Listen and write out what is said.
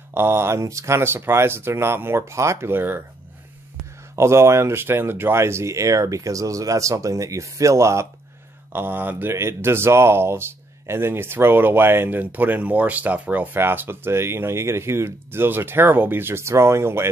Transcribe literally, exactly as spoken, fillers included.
Uh, I'm kind of surprised that they're not more popular. Although I understand the Dry-Zee Air, because those, that's something that you fill up, uh, it dissolves, and then you throw it away and then put in more stuff real fast. But the, you know, you get a huge, those are terrible because you're throwing away.